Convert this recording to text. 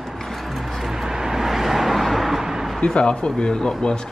To be fair, I thought it'd be a lot worse.